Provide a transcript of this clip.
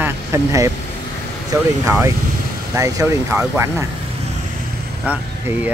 Hình Hiệp, số điện thoại đây, số điện thoại của ảnh nè. Đó thì.